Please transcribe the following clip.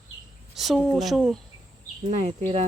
सू शू. नाही, ते.